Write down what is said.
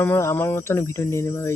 আমার মতন ভিডিও নিয়ে নেবা।